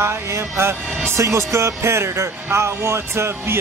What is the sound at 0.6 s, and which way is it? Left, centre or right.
Speech, right.